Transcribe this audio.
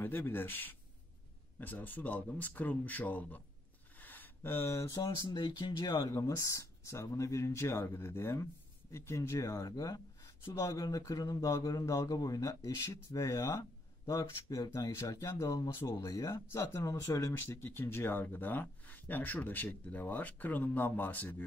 Edebilir. Mesela su dalgamız kırılmış oldu. Sonrasında ikinci yargımız, mesela buna birinci yargı dedim. İkinci yargı, su dalgalarında kırınım dalgaların dalga boyuna eşit veya daha küçük bir aralıktan geçerken dağılması olayı. Zaten onu söylemiştik ikinci yargıda. Yani şurada şekli de var. Kırınımdan bahsediyor.